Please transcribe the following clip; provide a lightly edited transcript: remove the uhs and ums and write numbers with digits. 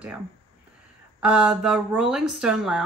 Damn. The Rolling Stone Lounge.